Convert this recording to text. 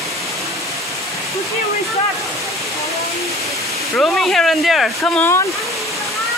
Kuki Resort. Roaming here and there. Come on.